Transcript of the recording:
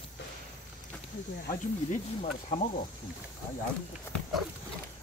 아이고야. 아, 좀 이래지 마라. 다 먹어. 좀. 아, 야도.